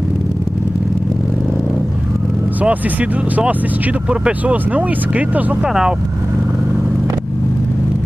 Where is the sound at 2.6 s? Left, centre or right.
Right.